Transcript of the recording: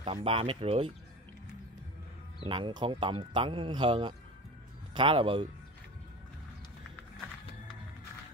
Tầm 3,5 mét, nặng khoảng tầm 1 tấn hơn, khá là bự.